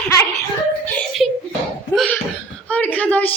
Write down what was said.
Arkadaş.